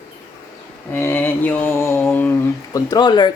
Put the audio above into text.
And yung controller.